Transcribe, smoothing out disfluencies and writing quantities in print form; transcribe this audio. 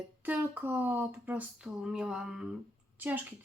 Tylko po prostu miałam ciężki